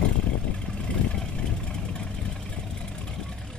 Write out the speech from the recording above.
(no speech)